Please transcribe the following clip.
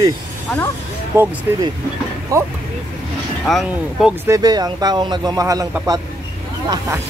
Ano? Pogs TV. Coke? Ang Pogs TV, ang taong nagmamahal ng tapat.